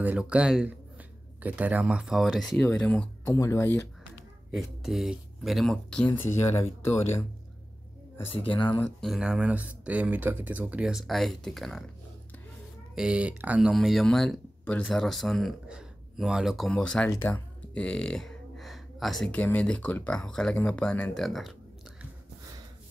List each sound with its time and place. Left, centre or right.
0.0 s speech: centre
8.3 s speech: centre
8.8 s speech: centre
12.9 s speech: centre